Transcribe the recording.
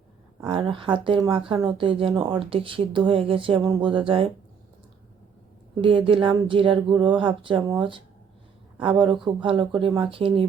আর হাতের মাখানোতে যেন অর্ধেক সিদ্ধ হয়ে গেছে এমন বোঝা যায়। দিয়ে দিলাম জিরার গুঁড়ো হাফ চামচ। আবারও খুব ভালো করে মাখিয়ে নিব।